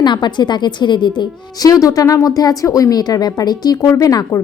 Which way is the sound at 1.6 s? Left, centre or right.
Left.